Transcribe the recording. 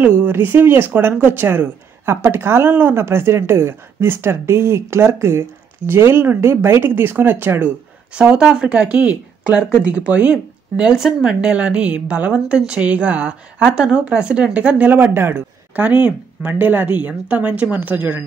Receive చేసుకోవడానికి వచ్చారు. అప్పటి కాలంలో ఉన్న president mister DE Klerk jail నుండి బయటికి తీసుకొని వచ్చాడు. సౌత్ ఆఫ్రికాకి క్లర్క్ దిగిపోయి నెల్సన్ మండేలాని బలవంతం చేయగా అతను ప్రెసిడెంట్గా నిలబడ్డాడు. కానీ మండేలాది ఎంత మంచి మనసో చూడండి.